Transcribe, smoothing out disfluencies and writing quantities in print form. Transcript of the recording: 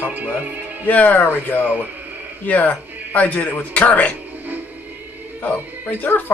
Top left. Yeah, there we go. Yeah, I did it with Kirby! Oh, right there.